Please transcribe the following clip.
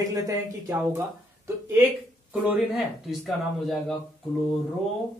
देख लेते हैं कि क्या होगा। तो एक क्लोरीन है तो इसका नाम हो जाएगा क्लोरो।